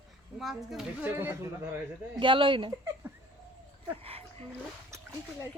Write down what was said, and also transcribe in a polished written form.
গেলই না।